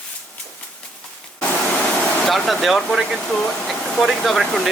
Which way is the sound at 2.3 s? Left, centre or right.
Centre.